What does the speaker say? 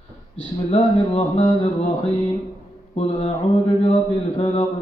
بسم الله الرحمن الرحيم. قل أعوذ برب الفلق.